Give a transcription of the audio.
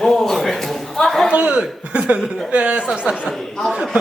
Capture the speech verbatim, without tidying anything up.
Oh, yeah, stop, stop, stop.